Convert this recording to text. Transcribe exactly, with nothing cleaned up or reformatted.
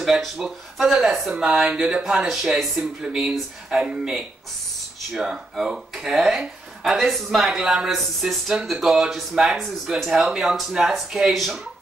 Vegetable. For the lesser-minded, a panache simply means a mixture, okay? And this is my glamorous assistant, the gorgeous Mags, who's going to help me on tonight's occasion.